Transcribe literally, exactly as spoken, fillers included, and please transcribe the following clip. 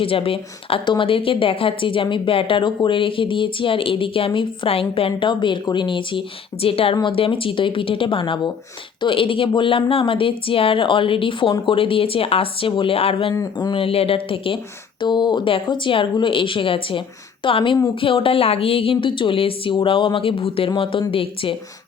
যাবে। আর তোমাদেরকে দেখাচ্ছি যে আমি ব্যাটারও করে রেখে দিয়েছি, আর এদিকে আমি ফ্রাইং প্যানটাও বের করে নিয়েছি, যেটার মধ্যে আমি চিতই পিঠেটে বানাবো। তো এদিকে বললাম না, আমাদের chair already phone করে দিয়েছে আসছে বলে আরবান ল্যাডার থেকে। তো দেখো চেয়ারগুলো এসে গেছে। তো আমি মুখে ওটা লাগিয়ে কিন্তু চলে এসেছি, ওরাও আমাকে ভূতের মতন দেখছে।